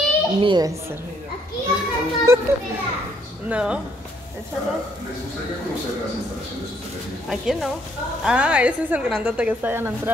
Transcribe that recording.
Miren. No, échalo. ¿Les gustaría conocer las instalaciones ustedes mismos? Aquí no. Ah, ese es el grandote que está allá en la entrada.